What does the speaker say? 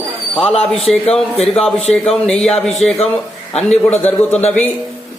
పాలాభిషేకం, పెరుగాభిషేకం, నెయ్యాభిషేకం అన్ని కూడా జరుగుతున్నవి.